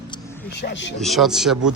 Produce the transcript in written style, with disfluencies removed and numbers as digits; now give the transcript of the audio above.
І щас ще. І зараз ще буде.